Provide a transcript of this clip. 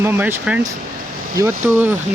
Mahesh friends, ಇವತ್ತು.